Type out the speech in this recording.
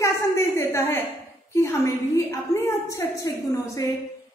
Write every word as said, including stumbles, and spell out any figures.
क्या संदेश देता है कि हमें भी अपने अच्छे अच्छे गुणों से।